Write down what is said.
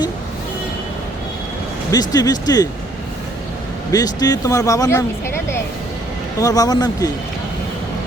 বৃষ্টি, বৃষ্টি, বৃষ্টি। তোমার বাবার নাম? তোমার বাবার নাম কি?